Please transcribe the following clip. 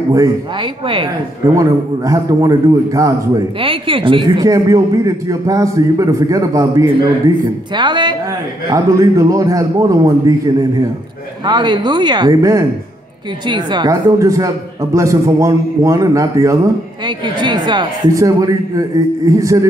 Way. Right way. They have to want to do it God's way. Thank you, And if you can't be obedient to your pastor, you better forget about being no deacon. Tell it. I believe the Lord has more than one deacon in here. Hallelujah. Amen. Thank you, Jesus. God don't just have a blessing for one and not the other. Thank you, Jesus. He said what he said.